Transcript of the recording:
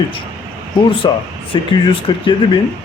3. Bursa 847 bin.